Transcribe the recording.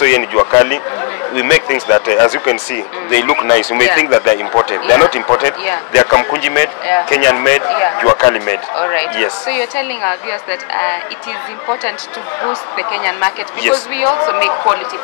Here ni Jua Kali. We make things that, as you can see, they look nice. You may think that they're imported. They're not imported. They are Kamkunji made, Kenyan made, Jua Kali made. All right. Yes. So you're telling our viewers that it is important to boost the Kenyan market because we also make quality.